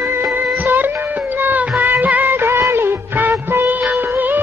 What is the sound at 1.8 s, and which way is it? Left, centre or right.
Music, right.